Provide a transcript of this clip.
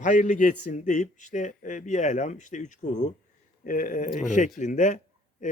Hayırlı geçsin deyip işte bir elham, işte üç kulhu şeklinde.